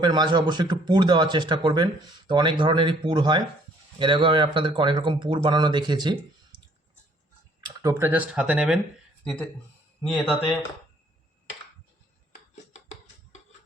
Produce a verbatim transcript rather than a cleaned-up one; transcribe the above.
এর মাঝে অবশ্যই একটু পুর দেওয়ার চেষ্টা করবেন। তো অনেক ধরনেরই পুর হয়, এর আগেও আমি আপনাদেরকে অনেক রকম পুর বানানো দেখিয়েছি। টোপটা জাস্ট হাতে নেবেন, দিতে নিয়ে তাতে।